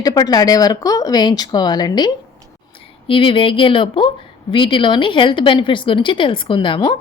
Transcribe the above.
చిటపట్లాడే వరకు వేయించుకోవాలండి. ఇవి వేగేలోపు వీటిలోని హెల్త్ బెనిఫిట్స్ గురించి తెలుసుకుందాము.